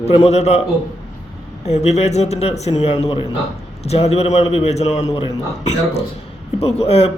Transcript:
പ്രമോദേട്ട, വിവേചനത്തിന്റെ സിനിമയാണെന്ന് പറയുന്നു, ജാതിപരമായുള്ള വിവേചനമാണെന്ന് പറയുന്നു. ഇപ്പോൾ